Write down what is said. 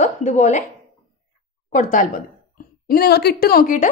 ഇതുപോലെ കൊടുത്താൽ മതി. ഇനി നിങ്ങൾക്ക് ഇട്ട് നോക്കിയിട്ട്.